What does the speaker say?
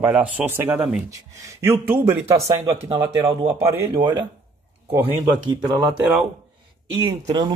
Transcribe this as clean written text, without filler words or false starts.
Trabalhar sossegadamente. E o tubo ele está saindo aqui na lateral do aparelho, olha, correndo aqui pela lateral e entrando.